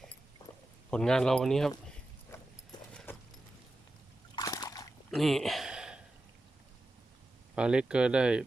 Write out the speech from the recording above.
ผลงานเราวันนี้ครับ นี่ ปลาเล็กก็ได้